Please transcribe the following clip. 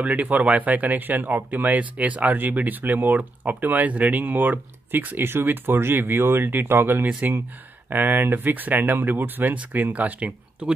For WiFi connection, optimize sRGB display mode, optimize reading mode, fix issue with 4G VoLTE toggle missing and fix random reboots when screen casting. तो कुछ।